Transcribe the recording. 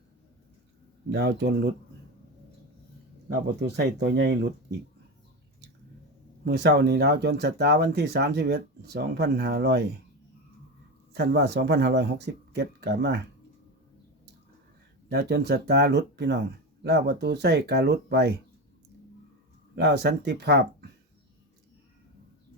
ดาวโจนส์หลุด ลาวประตูชัยตัวใหญ่หลุดอีก มื้อเช้านี้ดาวโจนส์สตาร์วันที่ 31 2500 ธันวา 2567 กลับมา ดาวโจนส์สตาร์หลุดพี่น้อง ลาวประตูชัยกะหลุดไป ลาวสันติภาพ